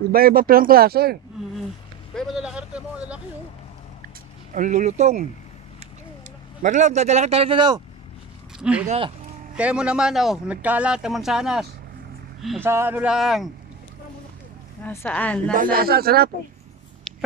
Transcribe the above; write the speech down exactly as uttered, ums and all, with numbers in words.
Iba-iba palang klase. Mm. Pero malalaki rin mo, malalaki oh. Ang lulutong. Marlon, dadala kita rito daw. Teka. Kaya mo naman, oh, nagkalat ang mansanas. Sa ano lang. Nasaan? Nasaan? Iba lasa, sarap.